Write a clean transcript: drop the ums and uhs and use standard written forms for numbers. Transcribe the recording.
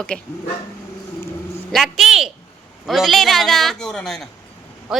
Okay lucky, వదిలే రాదా. నాయన.